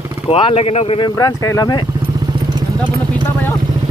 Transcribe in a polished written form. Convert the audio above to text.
Kuhaan lagi nog remembrance kay lami. Ganda po na pita ba yun?